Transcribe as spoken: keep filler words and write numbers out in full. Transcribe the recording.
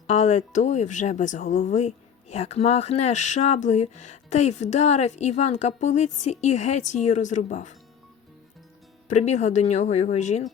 Але той вже без голови, як махне шаблею, та й вдарив Іванка по литці і геть її розрубав. Прибігла до нього його жінка.